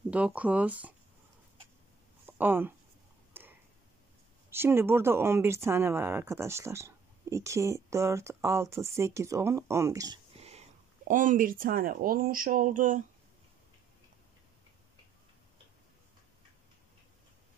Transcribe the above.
9, 10. Şimdi burada 11 tane var arkadaşlar. 2, 4, 6, 8, 10, 11. 11 tane olmuş oldu.